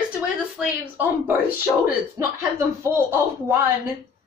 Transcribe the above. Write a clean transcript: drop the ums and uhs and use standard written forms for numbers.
To wear the sleeves on both shoulders, not have them fall off one.